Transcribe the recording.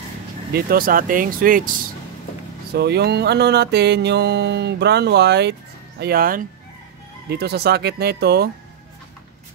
Dito sa ating switch. So yung ano natin, yung brown white, ayan, dito sa socket na ito.